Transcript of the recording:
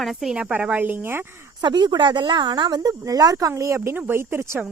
மனசுலினா பரவாயில்லைங்க, சபிக்க கூடாதெல்லாம். ஆனால் வந்து நல்லா இருக்காங்களே அப்படின்னு வைத்திருச்சவங்க.